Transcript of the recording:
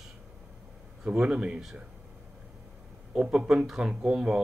gewone mense op 'n punt gaan kom waar